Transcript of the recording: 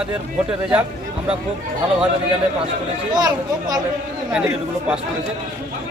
আমাদের ভোটের রেজাল্ট আমরা খুব ভালোভাবে রেজাল্টে পাস করেছি, আমাদের তৃণমূলের ক্যান্ডিডেটগুলো পাস করেছে।